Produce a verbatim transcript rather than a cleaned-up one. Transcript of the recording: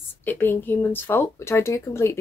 it being humans' fault, which I do completely